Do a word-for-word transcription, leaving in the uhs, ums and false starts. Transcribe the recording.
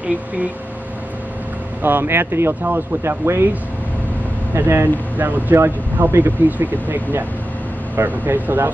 Eight feet. Um, Anthony will tell us what that weighs, and then that'll judge how big a piece we can take next. Perfect. Okay, so that's.